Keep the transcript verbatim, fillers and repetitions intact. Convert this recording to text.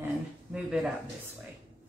And move it out this way.